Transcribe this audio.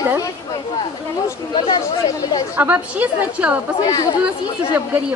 Да? А вообще сначала, посмотрите, вот у нас есть уже обгоревшие.